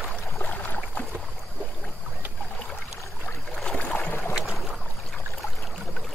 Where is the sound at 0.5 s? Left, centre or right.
Left.